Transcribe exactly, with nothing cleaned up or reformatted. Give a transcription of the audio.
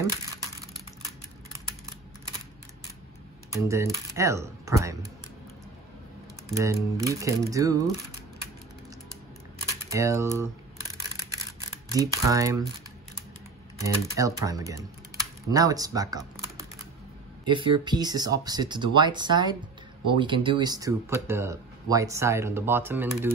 And then L prime. Then we can do L, D prime, and L prime again. Now it's back up. If your piece is opposite to the white side, what we can do is to put the white side on the bottom and do